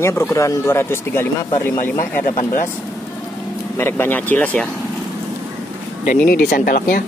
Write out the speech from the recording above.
Berukuran 235/55 R18, merek banyak Achilles ya. Dan ini desain peleknya.